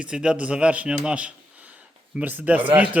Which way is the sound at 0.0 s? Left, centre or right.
Centre.